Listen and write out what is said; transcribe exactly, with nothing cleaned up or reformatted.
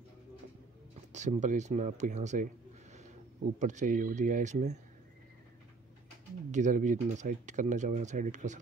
Simple इसमें आपको यहाँ से ऊपर चाहिए वो दिया है, इसमें जिधर भी जितना साइज करना चाहो यहाँ से एडिट कर सकते।